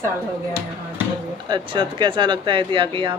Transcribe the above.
साल हो गया यहाँ आते हुए। अच्छा, तो कैसा लगता है दी आके यहाँ?